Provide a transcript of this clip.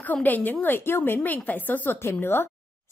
Không để những người yêu mến mình phải sốt ruột thêm nữa.